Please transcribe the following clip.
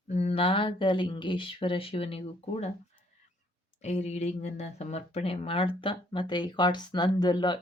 ನಾಗಲಿಂಗೇಶ್ವರ ಶಿವನಿಗೂ ಕೂಡ ಈ ರೀಡಿಂಗನ್ನು ಸಮರ್ಪಣೆ ಮಾಡ್ತಾ, ಮತ್ತು ಈ ಕಾರ್ಡ್ಸ್ ನಂದಲ್ಲ.